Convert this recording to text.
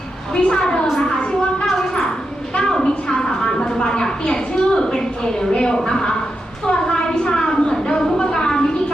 วิชาเดิมนะคะ ชื่อว่า9วิชาสามัญปัจจุบันเนี่ยเปลี่ยนชื่อเป็น A level นะคะ ส่วนรายวิชาเหมือนเดิมทุกประการวิธี